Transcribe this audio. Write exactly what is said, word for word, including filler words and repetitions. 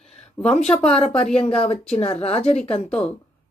వంశపారపర్యంగా వచ్చిన రాజరికంతో.